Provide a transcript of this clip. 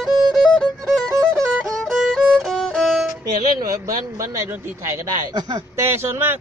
เนี่ยเล่นแบบเหมือนในดนตรีไทยก็ได้ แต่ส่วนมาก